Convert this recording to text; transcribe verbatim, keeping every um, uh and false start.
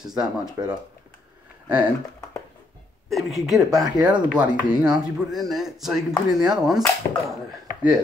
Is that much better. And if you could get it back out of the bloody thing after you put it in there, so you can put in the other ones. Yeah.